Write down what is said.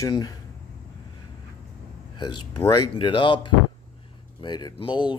Has brightened it up, made it mold.